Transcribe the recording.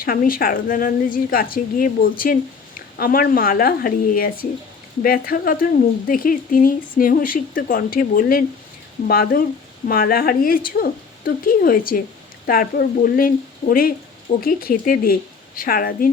স্বামী সারদানন্দজির কাছে গিয়ে বলছেন, আমার মালা হারিয়ে গেছে। ব্যথাকাতর মুখ দেখে তিনি স্নেহসিক্ত কণ্ঠে বললেন, বাঁদর, মালা হারিয়েছ তো কি হয়েছে? তারপর বললেন, ওরে, ওকে খেতে দে, সারাদিন।